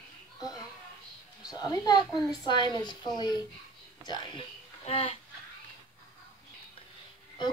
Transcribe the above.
Uh-oh. So I'll be back when the slime is fully done.